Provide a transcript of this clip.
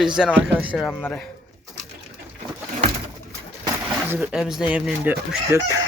İzleyelim arkadaşlar onları. Zıbırtlarımızı da yemlerini dökmüştük.